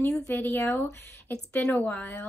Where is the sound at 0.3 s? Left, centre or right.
Left.